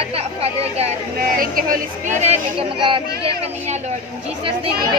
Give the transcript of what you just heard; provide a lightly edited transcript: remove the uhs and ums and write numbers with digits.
Father God. Thank you, Holy Spirit. Ikaw magagiya kaniya, Lord. In Jesus' name, we.